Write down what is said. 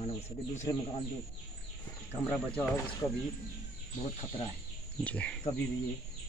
हो सके। दूसरे मकान जो कमरा बचा हुआ है उसका भी बहुत खतरा है जी, कभी भी ये।